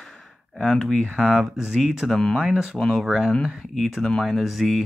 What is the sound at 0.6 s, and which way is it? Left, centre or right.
Speech, centre.